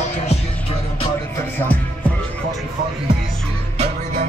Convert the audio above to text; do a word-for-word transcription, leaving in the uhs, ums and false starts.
Fucking shit, quieren parecerse a mí. Fucking fucking shit. Every day.